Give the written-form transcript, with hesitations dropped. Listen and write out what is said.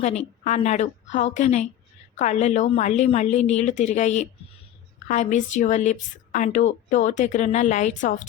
అని అన్నాడు. How can I? కళ్ళలో మళ్ళీ మళ్ళీ నీళ్లు తిరిగాయి. I miss your lips అంటూ డోర్ దగ్గరున్న లైట్స్ ఆఫ్.